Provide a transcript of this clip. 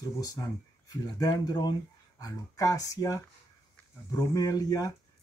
Bosnan philodendron, alocasia, bromelia.